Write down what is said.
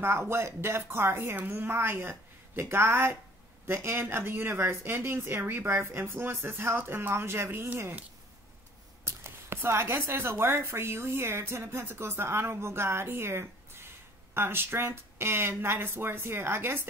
About what death card here, Mumaya, the God, the end of the universe, endings and rebirth, influences health and longevity here. So I guess there's a word for you here. Ten of Pentacles, the honorable God here. Strength and Knight of Swords here. I guess.